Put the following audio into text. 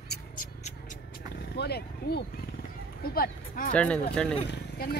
वो देख, ऊपर। हाँ, चढ़ने दो, चढ़ने दो।